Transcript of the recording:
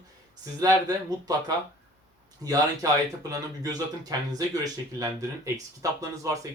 Sizler de mutlaka yarınki AYT planı bir göz atın. Kendinize göre şekillendirin. Eksik kitaplarınız varsa